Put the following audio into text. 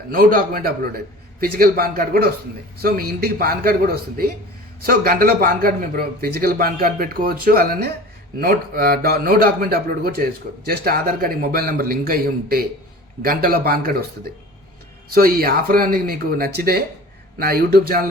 No document uploaded, physical PAN card కూడా వస్తుంది. So మీ ఇంటికి పాన్ కార్డ్ కూడా వస్తుంది. సో గంటలో పాన్ కార్డ్, మీ physical pan card పెట్టుకోవచ్చు. అలానే no document upload కూడా చేసుకోవచ్చు. Just Aadhaar card, mobile number link అయ్యి ఉంటే గంటలో పాన్ కార్డ్ వస్తుంది. సో ఈ ఆఫర్ అనేది మీకు నచ్చితే నా యూట్యూబ్ ఛానల్.